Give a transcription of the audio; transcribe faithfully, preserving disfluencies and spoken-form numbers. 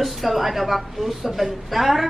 Terus kalau ada waktu sebentar.